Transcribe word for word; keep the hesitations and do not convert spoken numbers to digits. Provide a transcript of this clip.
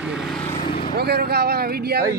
રોગે રોગે આવવાના વિડીયો આવે.